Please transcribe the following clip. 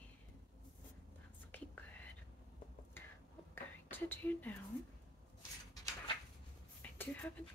That's looking good. What we're going to do now, I do have an